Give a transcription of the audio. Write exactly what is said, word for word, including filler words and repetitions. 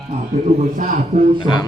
เป็นอุปชฌาย์ผู้สอน